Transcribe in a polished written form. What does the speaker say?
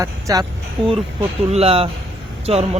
Chandpur Fatullah Charmonai.